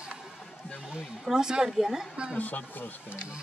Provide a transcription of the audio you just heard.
Cross कर दिया ना? सब क्रॉस करेंगे।